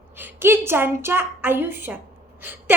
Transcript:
की ज्यांच्या आयुष्यात.